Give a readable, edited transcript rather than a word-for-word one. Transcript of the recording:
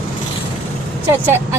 Cha, cha.